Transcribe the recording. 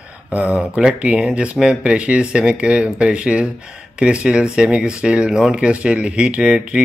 Collect की हैं, जिसमें precious, semi precious, crystal, semi crystal, non crystal, heated,